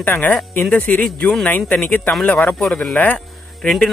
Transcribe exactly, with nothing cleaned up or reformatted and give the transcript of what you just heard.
இந்த series June ninth அன்னைக்கு தமிழ்ல வரப்போறது இல்ல. ரெண்டு.